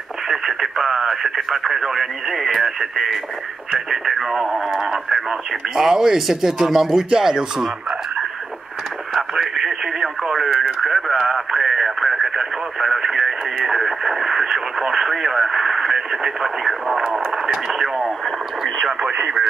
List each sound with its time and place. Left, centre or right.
0.3 s speech: centre
9.1 s speech: centre
18.9 s speech: right